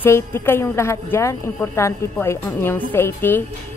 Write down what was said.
Safety kayong lahat dyan. Importante po ay ang inyong safety.